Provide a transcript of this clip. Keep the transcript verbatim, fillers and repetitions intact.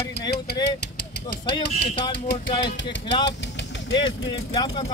नहीं उतरे तो संयुक्त किसान मोर्चा इसके खिलाफ देश में एक व्यापक।